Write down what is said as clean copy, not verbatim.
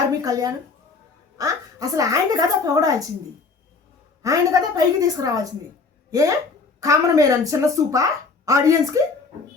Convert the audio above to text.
Army Kalyan అసలు ఆయన కదా పొగడాల్సింది, ఆయన కదా పైకి తీసుకురావాల్సింది. ఏ కామన్ మ్యాన్ అని చిన్న సూపా ఆడియన్స్కి?